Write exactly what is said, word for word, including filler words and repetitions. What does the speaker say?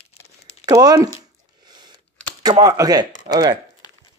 Come on. Come on. Okay, okay.